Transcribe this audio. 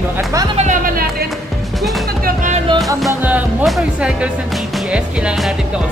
At para malaman natin kung magkakano ang mga motorcycles ng TVS, kailangan natin.